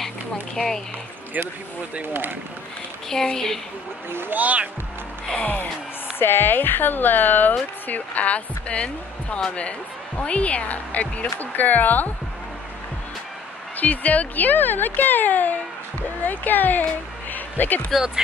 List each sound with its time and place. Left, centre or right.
3.1 s a woman's voice: centre
4.1 s speech: right
4.4 s speech: right
5.3 s speech: left
6.1 s speech: left
13.7 s speech: left
17.3 s insect: left
17.9 s speech: centre